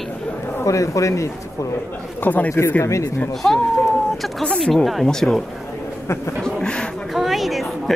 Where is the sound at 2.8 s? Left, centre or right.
Left.